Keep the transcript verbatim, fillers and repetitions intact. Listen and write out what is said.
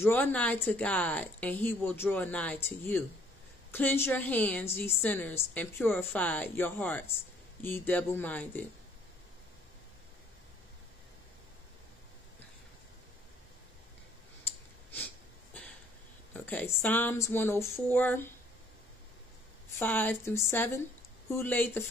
Draw nigh to God, and he will draw nigh to you. Cleanse your hands, ye sinners, and purify your hearts, ye double-minded. Okay, Psalms one oh four, five through seven. Who laid the